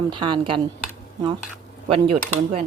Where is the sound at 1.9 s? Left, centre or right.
Centre.